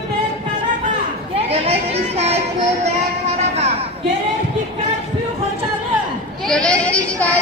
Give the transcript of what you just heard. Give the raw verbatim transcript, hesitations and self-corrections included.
Bergkarabach! Gerechtigkeit für Bergkarabach! Gerechtigkeit für Khojaly! Gerechtigkeit.